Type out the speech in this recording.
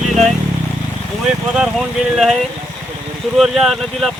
नाही, एक वदार होऊन गेलेला आहे. सुरवर या नदीला.